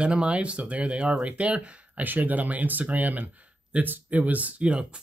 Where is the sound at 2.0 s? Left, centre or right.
Right.